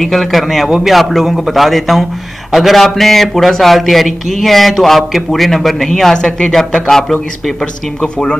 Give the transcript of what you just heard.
करने हैं वो भी आप लोगों को बता देता हूं। अगर आपने पूरा साल तैयारी की है तो आपके पूरे नंबर नहीं आ सकते जब तक आप लोग इस पेपर स्कीम को फॉलो।